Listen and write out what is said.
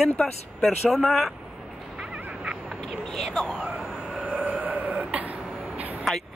Personas. ¡Qué miedo! Ay.